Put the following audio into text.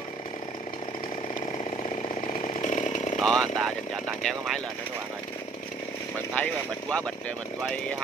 Đó, anh ta trên trển đang kéo cái máy lên đó các bạn ơi. Mình thấy bịch quá bịch rồi mình quay.